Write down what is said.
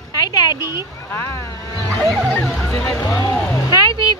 Hi, Daddy. Hi. Hi, baby.